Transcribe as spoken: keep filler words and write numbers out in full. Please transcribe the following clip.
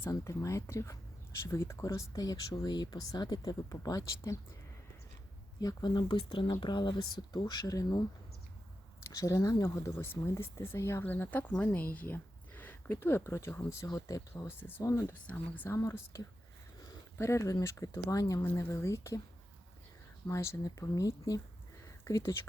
Сантиметрів. Швидко росте, якщо ви її посадите, ви побачите, як вона швидко набрала висоту, ширину. Ширина в нього до вісімдесяти заявлена, так в мене і є. Квітує протягом всього теплого сезону до самих заморозків. Перерви між квітуваннями невеликі, майже непомітні. Квіточка.